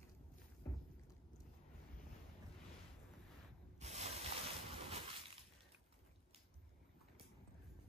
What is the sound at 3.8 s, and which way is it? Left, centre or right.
Spray, right.